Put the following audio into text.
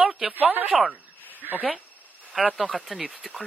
Multi function. 오케이? 발랐던 같은 립스틱 컬러.